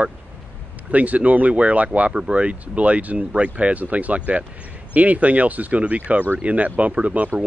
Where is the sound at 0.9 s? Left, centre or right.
Right.